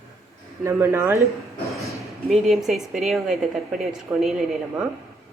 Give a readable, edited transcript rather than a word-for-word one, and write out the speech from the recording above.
நம்ம 4 medium size பெரிய வெங்காயத்தை கட் பண்ணி வச்சுருக்கோம் நீள நீளமாக.